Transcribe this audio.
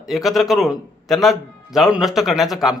एकत्र करून त्यांना जाळून नष्ट करण्याचं काम.